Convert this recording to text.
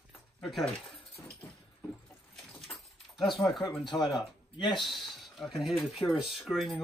Okay, that's my equipment tied up. Yes, I can hear the purist screaming.